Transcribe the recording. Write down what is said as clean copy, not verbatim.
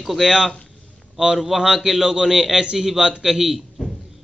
को गया और वहाँ के लोगों ने ऐसी ही बात कही।